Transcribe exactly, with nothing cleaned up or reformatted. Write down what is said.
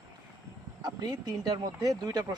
আপনি তিনটার মধ্যে দুইটা প্রশ্ন।